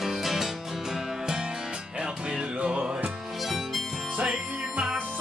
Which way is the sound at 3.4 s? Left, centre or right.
Centre.